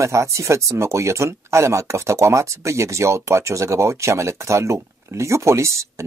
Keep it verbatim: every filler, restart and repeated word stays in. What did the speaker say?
ዓመታት ሲፈጽም መቆየቱን ዓለም አቀፍ ተቋማት በየጊዜው ያወጧቸው ዘገባዎች ያመለክታሉ። ልዩ ፖሊስ።